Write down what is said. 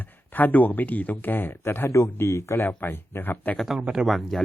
ถ้าดวงไม่ดีต้องแก้ แต่ถ้าดวงดีก็แล้วไปนะครับ แต่ก็ต้องระมัดระวังอย่า